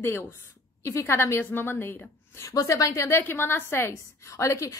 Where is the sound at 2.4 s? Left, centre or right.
Left.